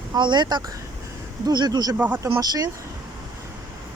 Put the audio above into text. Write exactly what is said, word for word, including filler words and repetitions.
Але так дуже-дуже багато машин.